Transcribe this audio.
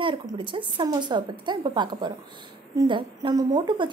எல்லாருக்கும் பிடிச்ச சமோசாவை பற்றி தான் இப்போ பார்க்க போகிறோம். இந்த நம்ம மோட்டு.